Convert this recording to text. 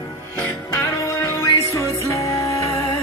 I don't wanna waste what's left.